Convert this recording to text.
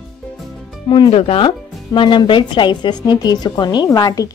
ముందుగా మనం బ్రెడ్ స్లైసెస్ని తీసుకొని వాటికి